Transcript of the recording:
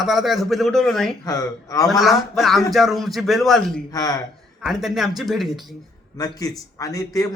आता काय झोपेत उठवलं नाही. हो, आम्हाला पण आमच्या रूमची बेल वाजली आणि त्यांनी आमची भेट घेतली. नक्कीच, आणि ते.